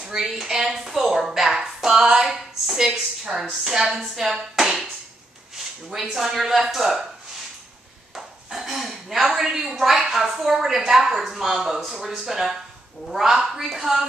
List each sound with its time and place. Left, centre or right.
0.0 s a woman's voice: centre
2.2 s a woman's voice: centre
2.8 s a woman's voice: centre
5.9 s speech: centre
8.1 s a sound: centre
10.4 s a woman's voice: centre